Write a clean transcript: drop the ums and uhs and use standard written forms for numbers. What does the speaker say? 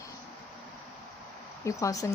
มีความส